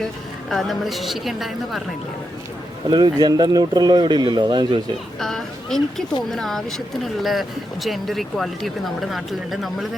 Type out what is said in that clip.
നമ്മൾ ശിക്ഷിക്കണ്ട എന്ന് പറഞ്ഞില്ലേ? അല്ലൊരു ജെൻഡർ ന്യൂട്രലോ ഇവിടെ ഇല്ലല്ലോ, അതാണ് ചോദിച്ചത്. എനിക്ക് തോന്നുന്ന ആവശ്യത്തിനുള്ള ജെൻഡർ ഇക്വാലിറ്റി ഒക്കെ നമ്മുടെ നാട്ടിലുണ്ട്. നമ്മൾ.